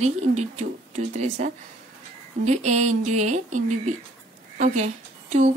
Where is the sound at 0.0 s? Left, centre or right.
Right.